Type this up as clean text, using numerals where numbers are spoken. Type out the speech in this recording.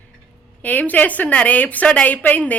ఏం చేస్తున్నారే? ఎపిసోడ్ అయిపోయింది.